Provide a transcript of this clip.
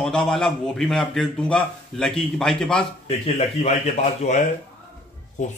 14 वाला, वो भी मैं अपडेट दूंगा लकी भाई के पास। देखिए लकी भाई के पास जो है खूब।